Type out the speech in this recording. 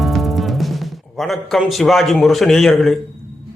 வணக்கம் சிவாஜி முரசு நேயர்களே.